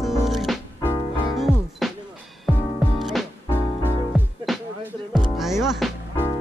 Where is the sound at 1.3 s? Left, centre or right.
Centre.